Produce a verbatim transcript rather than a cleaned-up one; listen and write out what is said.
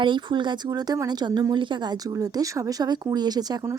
আর এই ফুল গাছগুলোতে মানে চন্দ্রমল্লিকা গাছগুলোতে সবে সবে কুঁড়ি এসেছে, এখনও।